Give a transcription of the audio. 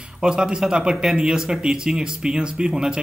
और साथ ही साथ आपका 10 ईयर्स का टीचिंग एक्सपीरियंस भी होना चाहिए।